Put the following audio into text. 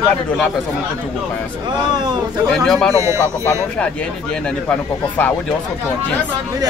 Dodo na apɛ sɛ ɔmo kɔ Togo kwan so. Nneɛma no ɔmo kɔ akɔfa no, wohwɛ adeɛ ne deɛ na nipa no kɔkɔfa a, wodeɛ ɔso tɔn jeans.